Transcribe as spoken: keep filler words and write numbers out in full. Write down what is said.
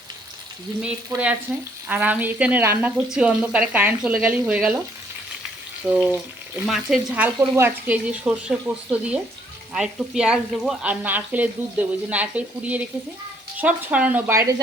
যে মেঘ করে আছে, আর আমি এখানে রান্না করছি অন্ধকারে, কারেন্ট চলে গেলেই হয়ে গেল। তো মাছের ঝাল করবো আজকে, এই যে সর্ষে পোস্ত দিয়ে, আর একটু পেঁয়াজ দেবো আর নারকেলের দুধ দেবো। এই যে নারকেল কুড়িয়ে রেখেছি, সব ছড়ানো বাইরে।